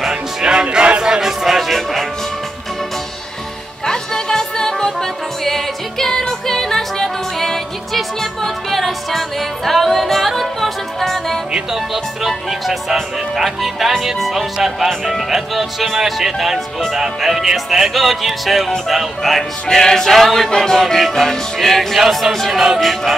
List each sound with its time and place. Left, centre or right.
0.1 s music: right
1.7 s music: centre
3.8 s music: centre
11.7 s speech: centre
16.9 s music: centre
18.9 s speech: centre
19.7 s music: centre
20.2 s speech: centre